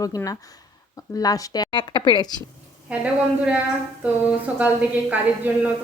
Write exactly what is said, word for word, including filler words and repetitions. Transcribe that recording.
কিনা, লাস্টে একটা পেরেছি। হ্যালো বন্ধুরা, তো সকাল থেকে কাজের জন্য।